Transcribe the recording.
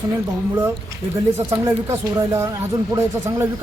सुनील भाऊमुळं हे गल्लीचा चांगला विकास होऊ राहिला, अजून पुढे याचा चांगला विकास.